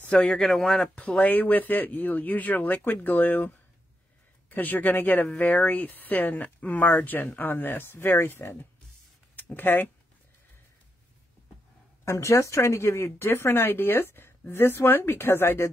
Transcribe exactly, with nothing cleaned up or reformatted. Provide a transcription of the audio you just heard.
So you're gonna wanna play with it. You'll use your liquid glue because you're gonna get a very thin margin on this. Very thin. Okay? I'm just trying to give you different ideas. This one, because I did